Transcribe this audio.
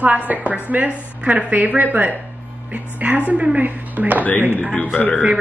Classic Christmas kind of favorite, but it hasn't been my They need to do better.